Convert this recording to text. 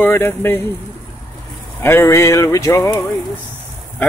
Lord hath made. I will rejoice.